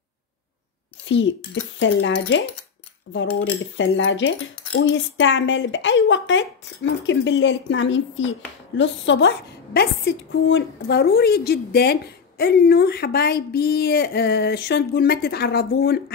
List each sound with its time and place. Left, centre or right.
1.0 s a woman's voice: left